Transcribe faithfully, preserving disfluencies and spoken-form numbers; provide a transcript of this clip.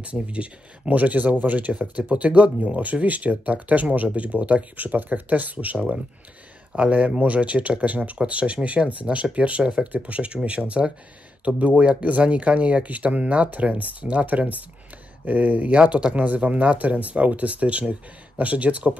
Nie widzieć. Możecie zauważyć efekty po tygodniu. Oczywiście, tak też może być, bo o takich przypadkach też słyszałem. Ale możecie czekać na przykład sześć miesięcy. Nasze pierwsze efekty po sześciu miesiącach to było jak zanikanie jakichś tam natręctw, natręctw, ja to tak nazywam, natręctw autystycznych. Nasze dziecko